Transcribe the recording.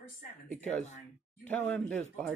Because tell him this by